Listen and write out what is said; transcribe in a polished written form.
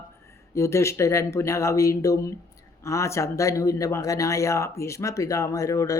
യുധിഷ്ഠിരൻ പുനഃ വീണ്ടും ആ ശന്തനുവിന്റെ മകനായ ഭീഷ്മ പിതാമഹരോട്.